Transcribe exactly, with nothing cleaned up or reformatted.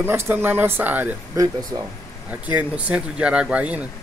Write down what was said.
Nós estamos na nossa área. Bem, pessoal, aqui no centro de Araguaína.